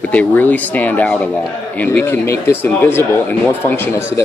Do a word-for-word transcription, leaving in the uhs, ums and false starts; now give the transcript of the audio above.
But they really stand out a lot, and we can make this invisible and more functional so that